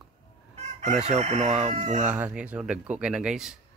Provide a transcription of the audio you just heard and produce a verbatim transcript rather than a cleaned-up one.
Kuna siya puno bungaha, guys. So dagko kay na, guys.